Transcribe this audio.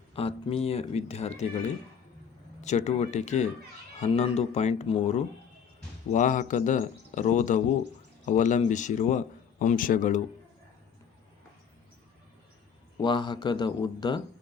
ಆತ್ಮೀಯ ವಿದ್ಯಾರ್ಥಿಗಳೇ, ಚಟುವಟಿಕೆ 11.3, ವಾಹಕದ ರೋಧವು ಅವಲಂಬಿಸಿರುವ ಅಂಶಗಳು. ವಾಹಕದ ಉದ್ದ.